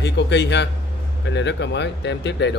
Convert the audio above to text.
Hikoki ha. Cái này rất là mới, tem tiếp đầy đủ.